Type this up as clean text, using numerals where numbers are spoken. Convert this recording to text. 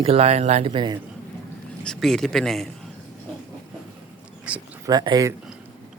คือ line ที่เป็น speed ที่เป็น ไอ